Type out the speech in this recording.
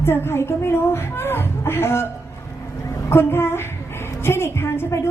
เจอใครก็ไม่รู้ เออ คุณคะช่วยหลีกทางฉันไปด้วย